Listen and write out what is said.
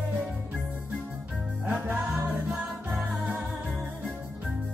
A doubt in my mind.